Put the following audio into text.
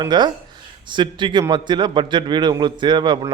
சிட்டிக்கு மத்தியில் பட்ஜெட் வீடு உங்களுக்கு தேவை அப்படின்னா.